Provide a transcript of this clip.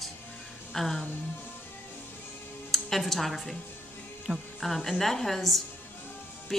And photography. Okay. And that has